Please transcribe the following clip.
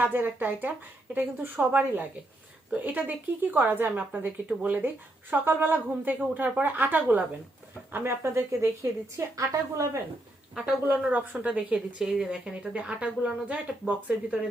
কাজের একটা আইটেম, এটা কিন্তু সবারই লাগে। তো এটা দিয়ে কি কি করা যায় আমি আপনাদেরকে একটু বলে দিই। সকালবেলা ঘুম থেকে ওঠার পরে আটা গোলাবেন, আমি আপনাদেরকে দেখিয়ে দিচ্ছি। আটা গুলাবেন, আটা গুলানোর অপশনটা দেখিয়ে দিচ্ছি। এই যে দেখেন, এটা দিয়ে আটা গুলানো যায়, এটা বক্সের ভিতরে।